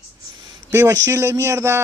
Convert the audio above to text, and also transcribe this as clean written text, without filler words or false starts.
¡Viva Chile, mierda!